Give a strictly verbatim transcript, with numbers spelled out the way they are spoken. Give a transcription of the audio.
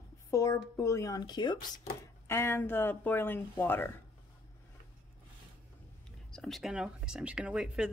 Four bouillon cubes and the boiling water. So I'm just gonna, I guess I'm just gonna wait for